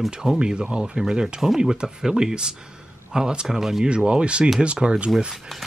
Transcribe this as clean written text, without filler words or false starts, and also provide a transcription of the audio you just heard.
Thome, the Hall of Famer there. Thome with the Phillies. Wow, that's kind of unusual. I always see his cards with